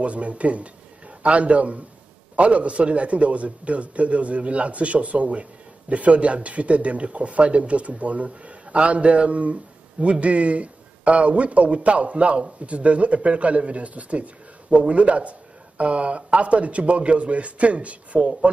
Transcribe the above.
Was maintained. And all of a sudden, I think there was a relaxation somewhere. They felt they have defeated them. They confined them just to Borno. And with or without now, there's no empirical evidence to state. But we know that after the Chibok girls were exchanged for